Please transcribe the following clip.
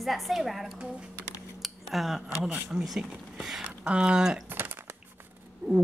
Does that say radical? Hold on, let me see.